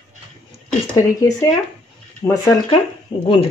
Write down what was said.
इस तरीके से आप मसल कर गूंद।